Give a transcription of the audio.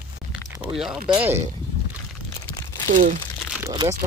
Oh, y'all bad. Yeah, well, that's the